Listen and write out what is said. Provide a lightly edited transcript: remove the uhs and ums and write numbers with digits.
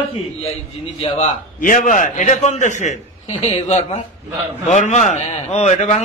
কি? এই জিনিস ইয়াবা। ইয়াবা, এটা কোন দেশের? বর্মা। বর্মা। হ্যাঁ। ও, এটা বাংলা।